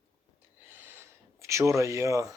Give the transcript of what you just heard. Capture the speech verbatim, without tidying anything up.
Вчора я.